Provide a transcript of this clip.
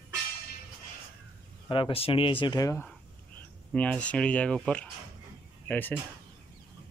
और आपका सीढ़ी ऐसे उठेगा, यहाँ से सीढ़ी जाएगा ऊपर ऐसे।